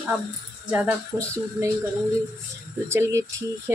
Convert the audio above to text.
अब ज़्यादा कुछ शूट नहीं करूँगी। तो चलिए ठीक है।